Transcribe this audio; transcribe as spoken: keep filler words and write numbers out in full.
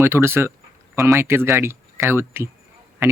थोडंसं पण माहितीच गाडी काय होती. आणि.